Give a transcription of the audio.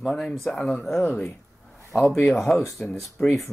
My name's Alan Earley. I'll be your host in this brief